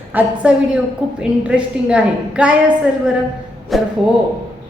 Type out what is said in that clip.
आजचा व्हिडिओ खूप इंटरेस्टिंग आहे. काय असेल बरं? तर हो.